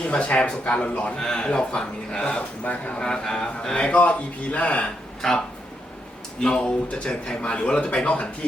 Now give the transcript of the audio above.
มาแชร์ประสบการณ์หลอนๆให้เราฟังยังไงก็ขอบคุณมากครับ ครับ ยังไงก็ EP หน้า ครับ เราจะเชิญใครมาหรือว่าเราจะไปนอกสถานที่